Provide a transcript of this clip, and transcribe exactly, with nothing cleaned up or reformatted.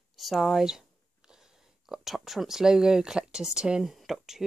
Side. Got Top Trumps logo, collector's tin, Doctor Who.